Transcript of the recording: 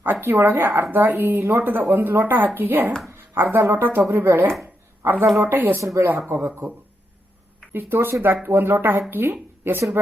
ಅಕ್ಕಿ ಒಳಗೆ ಅರ್ಧ, ಈ ಲೋಟದ ಒಂದು ಲೋಟ ಅಕ್ಕಿಗೆ ಅರ್ಧ ಲೋಟ ತೊಗರಿಬೇಳೆ, ಅರ್ಧ ಲೋಟ ಹೆಸರುಬೇಳೆ ಹಾಕ್ಕೋಬೇಕು. ಈಗ ತೋರಿಸಿದ ಅಕ್ಕಿ ಒಂದು ಲೋಟ ಅಕ್ಕಿ ಹೆಸರು.